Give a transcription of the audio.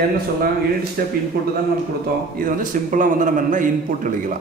என்ன சொல்லலாம்? Unit step input தான் நம்ம கொடுத்தோம். இது வந்து சிம்பிளாக வந்து நம்ம என்ன இன்புட் எழுதிக்கலாம்.